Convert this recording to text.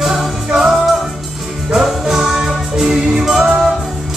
Goliath, the hero.